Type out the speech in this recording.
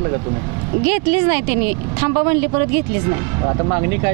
का तुम्ही? घेतलीच नाही त्यांनी, थांबा म्हणली, परत घेतलीच नाही. आता मागणी काय?